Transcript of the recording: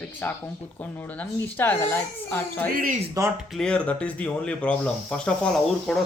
ಹಾಕೊಂಡು ಕೂತ್ಕೊಂಡು ನೋಡು, ನಮ್ಗೆ ಇಷ್ಟ ಆಗಲ್ಲ. It's our choice. 3D is not clear, that is the only problem. First of all, ಅವ್ರು ಕೊಡೋ.